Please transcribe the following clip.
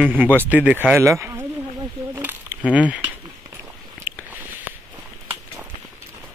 बस्ती दिखाए ला।